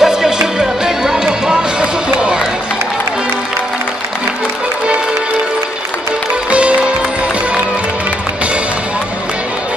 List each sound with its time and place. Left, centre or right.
0.0 s music: centre
6.5 s music: right